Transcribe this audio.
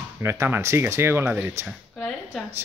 No está mal, sigue, sigue con la derecha. ¿Con la derecha?